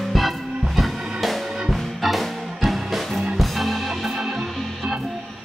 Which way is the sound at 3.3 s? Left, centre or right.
Centre.